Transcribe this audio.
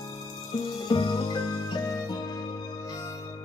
(no speech)